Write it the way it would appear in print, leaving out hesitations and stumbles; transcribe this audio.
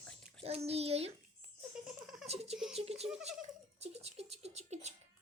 Döndürüyorum. Çık çık çık çık çık. Çık çık çık çık çık.